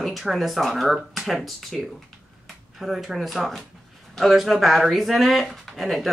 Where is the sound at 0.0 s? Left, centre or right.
Centre.